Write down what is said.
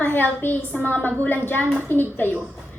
Healthy sa mga magulang dyan, makinig kayo.